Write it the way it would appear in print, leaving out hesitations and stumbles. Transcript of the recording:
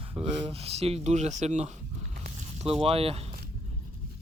Сіль дуже сильно впливає.